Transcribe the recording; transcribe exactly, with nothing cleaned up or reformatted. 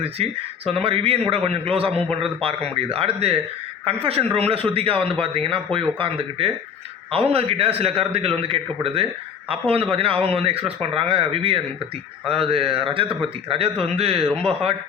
இருந்துச்சு. ஸோ அந்த மாதிரி விவியன் கூட கொஞ்சம் க்ளோஸாக மூவ் பண்ணுறது பார்க்க முடியுது. அடுத்து கன்ஃபெஷன் ரூமில் ஸ்ருதிகா வந்து பார்த்தீங்கன்னா போய் உட்காந்துக்கிட்டு அவங்கக்கிட்ட சில கருத்துக்கள் வந்து கேட்கப்படுது. அப்போ வந்து பார்த்தீங்கன்னா அவங்க வந்து எக்ஸ்பிரஸ் பண்ணுறாங்க விவியன் பற்றி, அதாவது ரஜத்தை பற்றி. ரஜத் வந்து ரொம்ப ஹர்ட்.